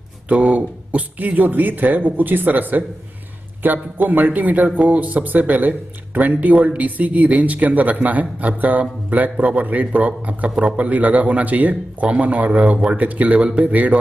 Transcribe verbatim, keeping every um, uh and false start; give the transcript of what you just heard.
तो उसकी जो रीत है वो कुछ इस तरह से कि आपको मल्टीमीटर को सबसे पहले बीस वोल्ट डीसी की रेंज के अंदर रखना है। आपका ब्लैक प्रॉब और रेड प्रॉब आपका प्रॉपरली लगा होना चाहिए कॉमन और वोल्टेज के लेवल पे, रेड और।